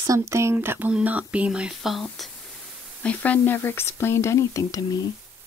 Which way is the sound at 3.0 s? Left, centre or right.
Left.